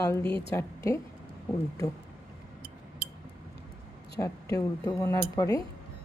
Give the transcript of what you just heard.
লাল দিয়ে চারটে উল্টো, চারটে উল্টো বোনার পরে।